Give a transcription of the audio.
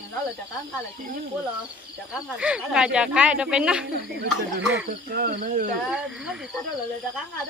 Nó là chả cá là chỉ của là chả cá là chả cái đó bên nó.